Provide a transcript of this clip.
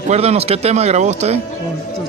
Recuérdanos qué tema grabó usted.